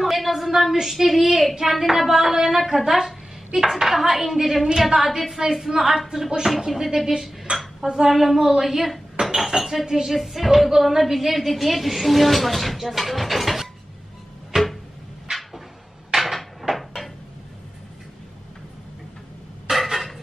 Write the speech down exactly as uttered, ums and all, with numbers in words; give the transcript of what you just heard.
En azından müşteriyi kendine bağlayana kadar bir tık daha indirimli ya da adet sayısını arttırıp o şekilde de bir pazarlama olayı stratejisi uygulanabilirdi diye düşünüyorum açıkçası.